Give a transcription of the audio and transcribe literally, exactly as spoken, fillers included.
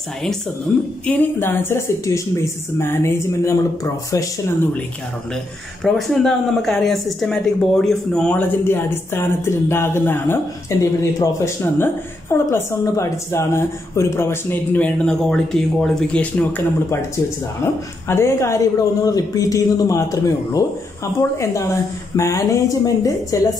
Science എന്നും ഇനി എന്താണ് ചില situation basis management നമ്മൾ പ്രൊഫഷൻ എന്ന് വിളിക്കാറുണ്ട്. പ്രൊഫഷൻ എന്താണെന്ന് നമുക്കറിയാം, systematic body of നോളജിന്റെ അടിസ്ഥാനത്തിൽ ഉണ്ടാകുന്നതാണ് എന്ത് ചെയ്യുന്നത് പ്രൊഫഷൻ എന്ന്. നമ്മൾ പ്ലസ് വണ്ണ് പഠിച്ചതാണ്. ഒരു പ്രൊഫഷനേറ്റിന് വേണ്ടുന്ന ക്വാളിറ്റിയും ക്വാളിഫിക്കേഷനും ഒക്കെ നമ്മൾ പഠിച്ചു വെച്ചതാണ്. അതേ കാര്യം ഇവിടെ ഒന്നുകൂടെ റിപ്പീറ്റ് ചെയ്യുന്നത് മാത്രമേ ഉള്ളൂ. അപ്പോൾ എന്താണ് മാനേജ്മെന്റ് ചില